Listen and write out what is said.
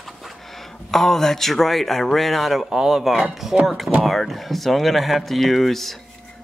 Oh, that's right. I ran out of all of our pork lard, so I'm gonna have to use